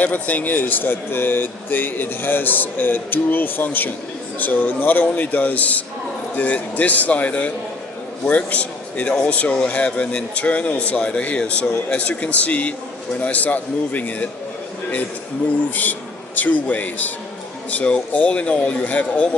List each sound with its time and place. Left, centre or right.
0.0 s a man's voice: left
15.7 s speech: left